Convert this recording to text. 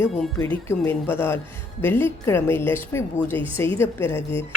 மிகவும் பிடிக்கும் என்பதால் வெள்ளிக்கிழமை லட்சுமி பூஜை செய்த பிறகு.